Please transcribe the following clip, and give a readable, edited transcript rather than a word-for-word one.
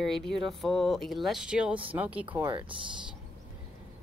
Very beautiful Celestial Smoky Quartz.